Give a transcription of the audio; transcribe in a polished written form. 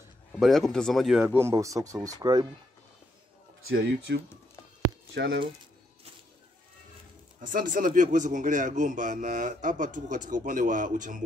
Habari yako mtazamaji wa Yagomba, usisahau kusubscribe kupitia YouTube channel. Asante sana pia kuweza kuangalia Yagomba, na hapa tuko katika upande wa uchambuzi.